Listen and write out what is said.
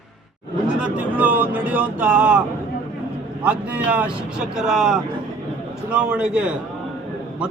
ಮುಂದಿನ ತಿಂಗಳು ನಡೆಯುವಂತಹ ಆಗ್ನೇಯ ಶಿಕ್ಷಕರ ಚುನಾವಣೆಗೆ.